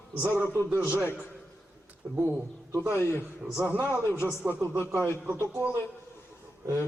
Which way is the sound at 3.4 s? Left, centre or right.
Centre.